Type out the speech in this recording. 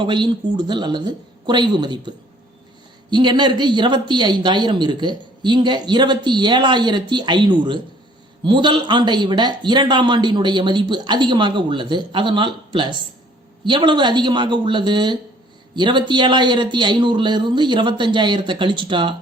தொகையின் கூடுதல் அல்லது குறைவு மதிப்பு. இங்கே என்ன இருக்குது? 25,000 இருக்குது. இங்கே 27,500. முதல் ஆண்டை விட இரண்டாம் ஆண்டினுடைய மதிப்பு அதிகமாக உள்ளது. அதனால் ப்ளஸ். எவ்வளவு அதிகமாக உள்ளது? 27,500லேருந்து 25,000 கழிச்சிட்டா.